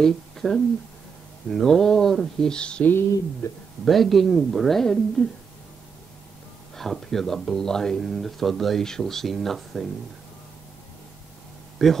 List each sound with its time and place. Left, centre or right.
0.0 s speech: centre
2.8 s speech: left
3.8 s speech: centre
6.8 s speech: centre
11.8 s speech: centre